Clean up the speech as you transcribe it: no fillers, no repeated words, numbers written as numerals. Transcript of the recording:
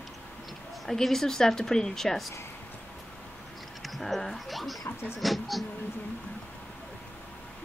I give you some stuff to put in your chest. Cat doesn't for no reason.